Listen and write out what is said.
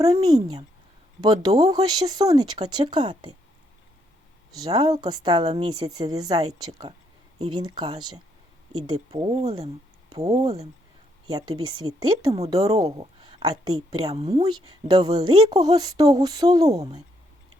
Промінням, бо довго ще сонечка чекати. Жалко стало місяцеві зайчика, і він каже: "Іди полем, полем, я тобі світитиму дорогу, а ти прямуй до великого стогу соломи".